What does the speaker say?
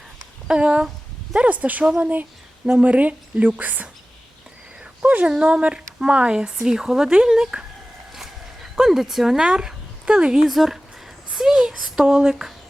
Де розташовані номери люкс. Кожен номер має свій холодильник, кондиціонер, телевізор, свій столик.